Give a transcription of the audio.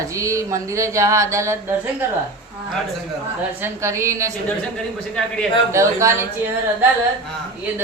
હજી મંદિરે જા અદાલત દર્શન કરવા. દર્શન કરીને દર્શન કરીને પછી ત્યાં કરીએ. દવકાની ચેહર અદાલત એ.